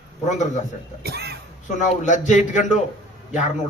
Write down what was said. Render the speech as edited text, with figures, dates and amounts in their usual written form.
ಪುರಂದರದಾಸ್ ಹೇಳ್ತಾರೆ. ಸೊ ನಾವು ಲಜ್ಜೆ ಇಟ್ಕೊಂಡು ಯಾರು.